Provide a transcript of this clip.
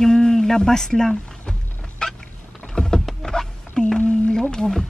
Yung labas lang. Yung loob.